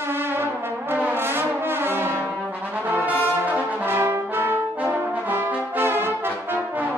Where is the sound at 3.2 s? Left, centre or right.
Right.